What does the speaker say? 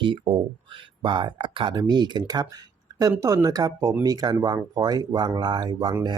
TO by Academy กันครับ เริ่มต้นนะครับผมมีการวาง point วางลายวางแนว